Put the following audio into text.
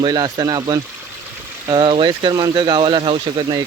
मुंबईला असताना आपण वयस्कर माणसं गावाला राहू शकत नाही.